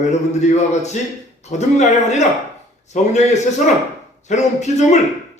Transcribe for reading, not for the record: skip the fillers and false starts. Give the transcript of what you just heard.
여러분들이 이와 같이 거듭나야 하리라. 성령의 새 사람, 새로운 피조물.